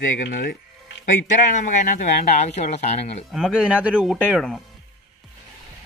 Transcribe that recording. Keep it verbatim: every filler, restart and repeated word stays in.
തേക്കുന്നത്. അപ്പൊ ഇത്രയാണ് നമുക്ക് അതിനകത്ത് വേണ്ട ആവശ്യമുള്ള സാധനങ്ങൾ. നമുക്ക് ഇതിനകത്തൊരു ഊട്ടയും ഇടണം.